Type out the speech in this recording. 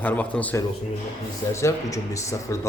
Hər vaxtınız xeyir olsun, hörmətli izləyicilər. Bu gün biz sizə Xırdalan.